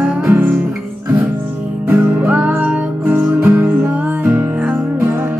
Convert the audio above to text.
Ginawa ko naman ang lahat.